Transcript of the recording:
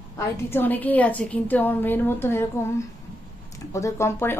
আইটিতে অনেকেই আছে, কিন্তু আমার মেয়ের মতন এরকম ওদের কোম্পানি।